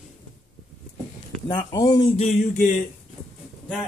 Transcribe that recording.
Not only do you get that